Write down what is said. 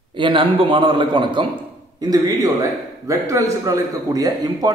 என் அன்பு மாணவர்களுக்கு வணக்கம். இந்த வீடியோவில் வெக்டர் அல்ஜிப்ரால இருக்கக்கூடிய இம்பார்ட்டன்ட்